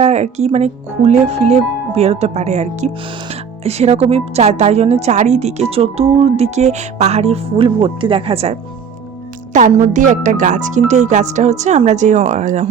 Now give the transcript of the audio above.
আর কি মানে খুলে ফিলে বেরোতে পারে আর কি, সেরকমই। তাই জন্য চারিদিকে চতুর্দিকে পাহাড়ি ফুল ভর্তি দেখা যায়। তার মধ্যেই একটা গাছ, কিন্তু এই গাছটা হচ্ছে আমরা যে